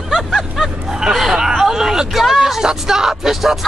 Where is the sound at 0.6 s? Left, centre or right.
Centre.